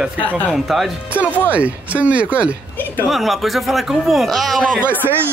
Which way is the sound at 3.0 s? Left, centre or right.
Centre.